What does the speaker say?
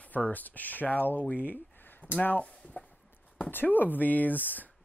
First, shall we? Now, two of these